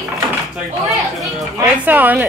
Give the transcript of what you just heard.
It's on.